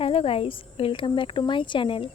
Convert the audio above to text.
Hello guys, welcome back to my channel.